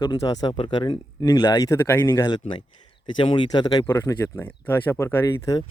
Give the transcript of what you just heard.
करूनचा असा प्रकारे निघाला. इथं तर काही निघालच नाही, त्याच्यामुळे इथला तर काही प्रश्नच येत नाही. तर अशा प्रकारे इथं.